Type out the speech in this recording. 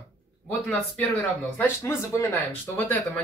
Вот у нас первый равно. Значит, мы запоминаем, что вот эта